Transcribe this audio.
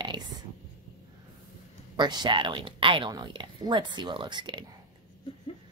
Guys. Or shadowing. I don't know yet. Let's see what looks good.